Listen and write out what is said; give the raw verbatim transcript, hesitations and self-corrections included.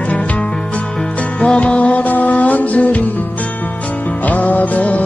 Momonan juri.